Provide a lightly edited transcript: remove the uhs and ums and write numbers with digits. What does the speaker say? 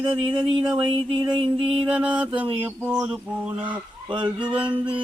தீத வைத்திட இந்தீரநாதம் எப்போது போனா பல்கு வந்து.